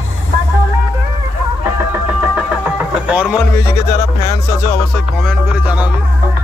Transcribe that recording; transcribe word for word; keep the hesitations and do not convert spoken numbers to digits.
তো বর্মন মিউজিকের যারা ফ্যান্স আছে অবশ্যই কমেন্ট করে জানাবে।